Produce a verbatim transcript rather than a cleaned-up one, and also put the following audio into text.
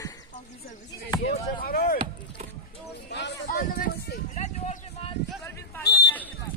All the best.